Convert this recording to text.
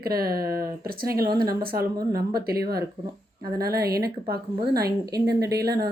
இருக்கிற பிரச்சனைகள் வந்து நம்ம சால்வ் போது நம்ம தெளிவாக இருக்கணும். அதனால் எனக்கு பார்க்கும்போது நான் இந்தந்த டேயில் நான்.